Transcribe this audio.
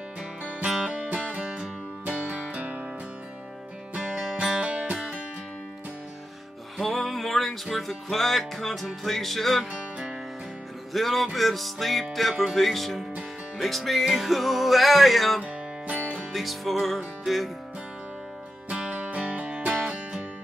A whole morning's worth of quiet contemplation and a little bit of sleep deprivation makes me who I am, at least for a day.